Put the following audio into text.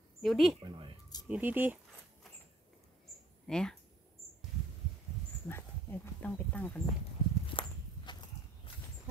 เดี๋ยวดิ ไปหน่อย อยู่ดีๆ เนี่ย มา ต้องไปตั้งกันไหม